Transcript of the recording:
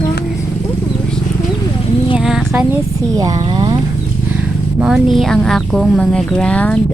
Unya kani siya, mao ni ang akong mga ground.